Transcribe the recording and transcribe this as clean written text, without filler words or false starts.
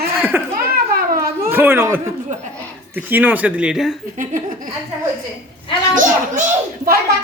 কই তুই কি নমস্কার দিলি এটা? আচ্ছা, হয়েছে।